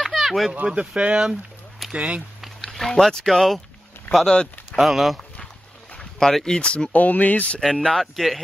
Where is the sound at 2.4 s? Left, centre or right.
Centre.